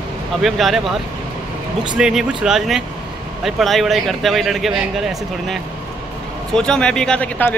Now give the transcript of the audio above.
अभी हम जा रहे हैं बाहर, बुक्स लेनी है कुछ। राज ने भाई पढ़ाई वढ़ाई करते हैं भाई लड़के भयंकर, ऐसे थोड़ी ना है। सोचा मैं भी एक आधा किताब।